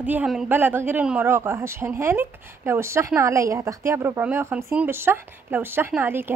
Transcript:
تاخديها من بلد غير المراغة هشحنها لك. لو الشحن عليا هتاخديها ب450 بالشحن، لو الشحن عليكي.